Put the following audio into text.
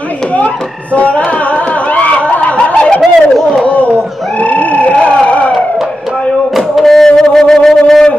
চৰাই।